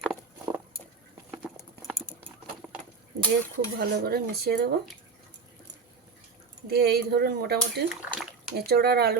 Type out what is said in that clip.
দিয়ে খুব ভালো করে মিশিয়ে দেবো। দিয়ে এই ধরুন মোটামুটি এঁচোড় আর আলু।